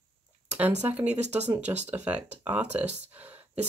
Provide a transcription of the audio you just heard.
And secondly, this doesn't just affect artists. This